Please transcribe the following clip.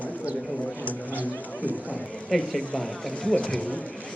ชุมชนชาวไทยสืบไปได้ใส่บาตรกันทั่วถึง